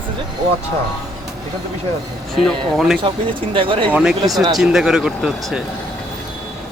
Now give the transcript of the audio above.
ও আচ্ছা, এখানে তো বিষয় আছে। অনেক সবকিছু চিন্তা করে অনেক কিছু চিন্তা করে করতে হচ্ছে।